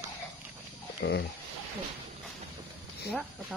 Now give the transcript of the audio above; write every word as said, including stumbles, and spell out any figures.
Hmm. Ya.